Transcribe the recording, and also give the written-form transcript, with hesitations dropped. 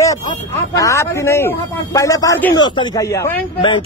आपकी नहीं, पहले पार्किंग व्यवस्था दिखाइए आप। बैंक।